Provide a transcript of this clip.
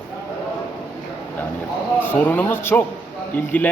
Yani sorunumuz çok.